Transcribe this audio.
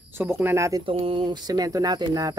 Subok na natin tong semento natin na.